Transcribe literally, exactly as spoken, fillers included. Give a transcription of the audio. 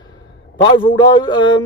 But overall though, um,